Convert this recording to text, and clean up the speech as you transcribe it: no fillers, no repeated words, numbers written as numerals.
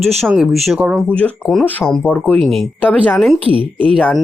সঙ্গে বিশ্বকর্মা পুজোর কোনো সম্পর্কই নেই। তবে জানেন কি, এই রান্না